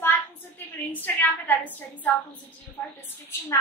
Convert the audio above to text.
सवाल पूछ सकते हैं मेरे इंस्टाग्राम पे, that is studies2005। Description में।